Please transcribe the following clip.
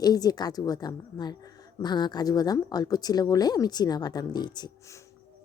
এই যে কাজু বাদাম, আমার ভাঙা কাজু বাদাম অল্প ছিল বলে আমি চীনা বাদাম দিয়েছি।